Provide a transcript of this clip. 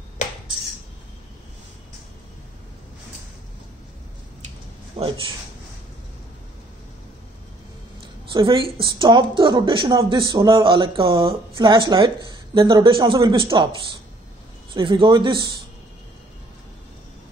Right. So if I stop the rotation of this solar flashlight, then the rotation also will be stops. So if we go with this,